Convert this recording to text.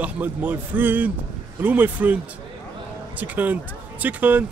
أحمد my friend، hello my friend، shake hand، shake hand.